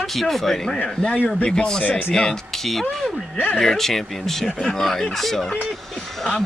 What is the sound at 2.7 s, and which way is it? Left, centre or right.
Speech, centre.